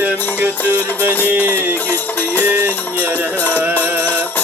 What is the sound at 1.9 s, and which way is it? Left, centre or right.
Music, left.